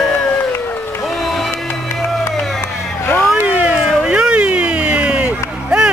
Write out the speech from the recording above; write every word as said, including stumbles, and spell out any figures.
¡Uy, uy, uy!